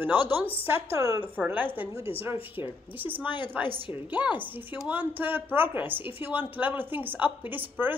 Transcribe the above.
Don't settle for less than you deserve here. This is my advice here. Yes, if you want progress, if you want to level things up with this